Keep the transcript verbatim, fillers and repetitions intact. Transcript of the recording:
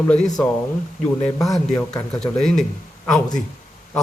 ำเลยที่สองอยู่ในบ้านเดียวกันกับจำเลยที่หนึ่งเอาสิ